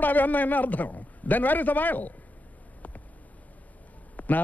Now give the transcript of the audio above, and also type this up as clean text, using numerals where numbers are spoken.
అవి అన్న என்ன అర్థం? Then where is the vial?